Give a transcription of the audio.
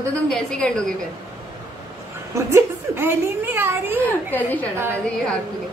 तो तुम कैसे कर लोगे फिर? मुझे स्मेल ही नहीं आ रही। कैसे shut up, you have to.